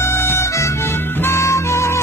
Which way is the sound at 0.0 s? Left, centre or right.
Left.